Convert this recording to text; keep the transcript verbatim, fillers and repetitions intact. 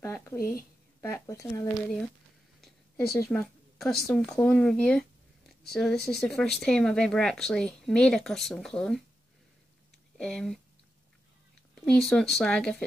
Back we back with another video. This is my custom clone review. So this is the first time I've ever actually made a custom clone. Um, please don't slag if